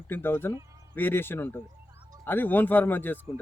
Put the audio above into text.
15,000 variation ఉంటుంది. అది own farmer చేసుకుంటే.